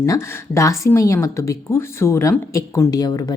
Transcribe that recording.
ದಾಸಿಮಯ್ಯ ಮತ್ತು ಬಿಕ್ಕು ಸೂರಂ ಎಕ್ಕುಂಡಿಯವರು.